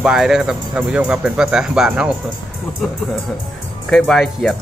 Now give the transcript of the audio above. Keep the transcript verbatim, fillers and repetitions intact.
บายนะครับท่านผู้ชมครับเป็นภาษาบ้านเฮา เคยบายเขียด